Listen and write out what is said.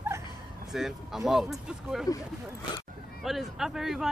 I'm saying I'm out. What is up, everybody?